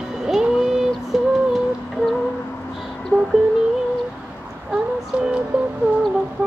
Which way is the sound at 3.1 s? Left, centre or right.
Right.